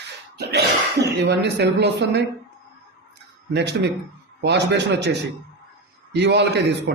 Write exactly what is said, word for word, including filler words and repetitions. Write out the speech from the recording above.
ఇవన్నీ సెల్ఫ్లు వస్తున్నాయి. నెక్స్ట్ మీకు వాష్ బేసిన్ వచ్చేసి ఈ వాల్కే తీసుకోండి.